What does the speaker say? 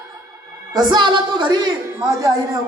कसा आला तू घरी? माझ्या आईने.